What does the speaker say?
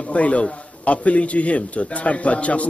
Bello, appealing to him to temper justice.